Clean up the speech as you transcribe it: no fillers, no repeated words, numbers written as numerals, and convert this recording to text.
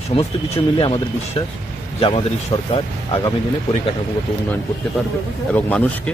সমস্ত কিছু মিলে আমাদের বিশ্বাস যে আমাদের এই সরকার আগামী দিনে পরিকাঠামোগত উন্নয়ন করতে পারবে এবং মানুষকে।